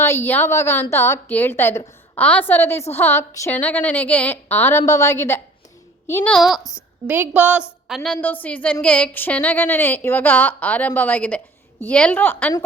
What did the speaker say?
ಯಾವಾಗ ಅಂತ ಕೇಳ್ತಾ ಇದ್ರು. ಆ ಸರದಿ ಸಹ ಕ್ಷಣಗಣನೆಗೆ ಆರಂಭವಾಗಿದೆ. ಇನ್ನು ಬಿಗ್ ಬಾಸ್ 11 ಸೀಸನ್ಗೆ ಕ್ಷಣಗಣನೆ ಇವಾಗ ಆರಂಭವಾಗಿದೆ. ಎಲ್ಲರೂ.